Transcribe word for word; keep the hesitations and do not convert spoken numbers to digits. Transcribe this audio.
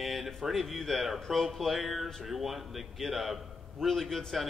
And for any of you that are pro players or you're wanting to get a really good sounding